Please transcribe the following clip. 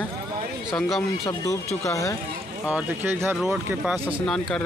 संगम सब डूब चुका है। और देखिए इधर रोड के पास स्नान कर।